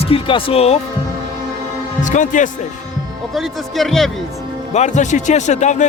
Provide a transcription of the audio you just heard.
Kilka słów. Skąd jesteś? Okolice Skierniewic. Bardzo się cieszę, dawno